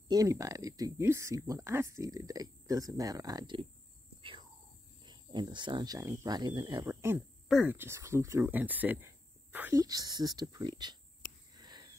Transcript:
Anybody, do you see what I see today? Doesn't matter, I do. And the sun shining brighter than ever. And bird just flew through and said, preach, sister, preach.